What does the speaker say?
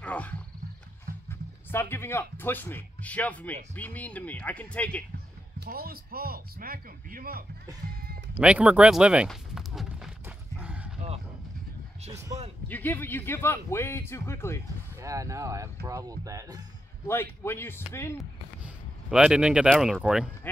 Stop giving up. Push me. Shove me. Be mean to me. I can take it. Paul is Paul. Smack him. Beat him up. Make him regret living. Oh, she spun. You give up way too quickly. Yeah, I know. I have a problem with that. Like when you spin. Glad I didn't get that on the recording.